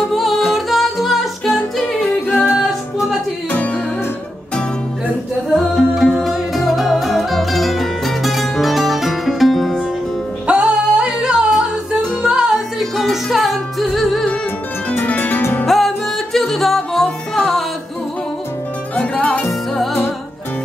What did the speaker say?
Bordado as cantigas pela Matilde cantadeira. Airosa, mas inconstante, a Matilde dava ao fado a graça.